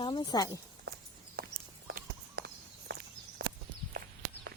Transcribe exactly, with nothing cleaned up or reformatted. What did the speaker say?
ไม่ใส่